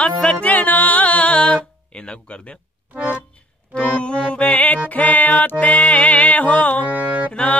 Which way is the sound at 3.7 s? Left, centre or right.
Left.